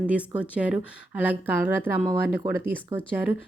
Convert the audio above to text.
తీసుకొచ్చారు. అలాగే కాలరాత్రి అమ్మవారిని కూడా తీసుకొచ్చారు.